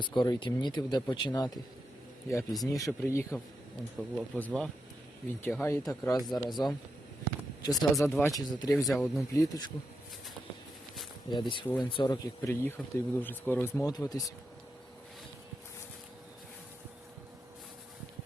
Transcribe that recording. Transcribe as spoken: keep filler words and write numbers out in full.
Скоро й темніти буде починати. Я пізніше приїхав, он Павло позвав, він тягає так раз за разом. Часа за два чи за три взяв одну пліточку. Я десь хвилин сорок як приїхав, то й буду вже скоро змотуватись.